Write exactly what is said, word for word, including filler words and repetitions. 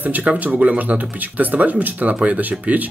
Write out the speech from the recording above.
Jestem ciekawy, czy w ogóle można to pić. Testowaliśmy, czy te napoje da się pić.